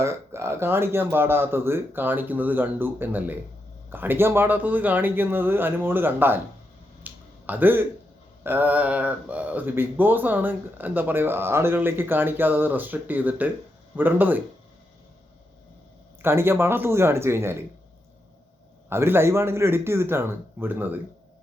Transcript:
കാണിക്കാൻ പാടാത്തത് കാണിക്കുന്നത് കണ്ടു എന്നല്ലേ? കാണിക്കാൻ പാടാത്തത് കാണിക്കുന്നത് അനുമോള് കണ്ടാൽ അത് ബിഗ് ബോസ് ആണ് എന്താ പറയുക, ആളുകളിലേക്ക് കാണിക്കാതെ അത് റെസ്ട്രിക്ട് ചെയ്തിട്ട് വിടേണ്ടത്. കാണിക്കാൻ പാടാത്തത് കാണിച്ചു കഴിഞ്ഞാൽ അവർ ലൈവാണെങ്കിലും എഡിറ്റ് ചെയ്തിട്ടാണ് വിടുന്നത്.